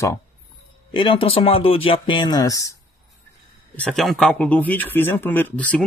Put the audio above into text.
Ele é um transformador de apenas... Isso aqui é um cálculo do vídeo que fizemos do segundo.